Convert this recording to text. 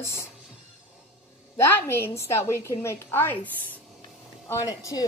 That means that we can make ice on it too.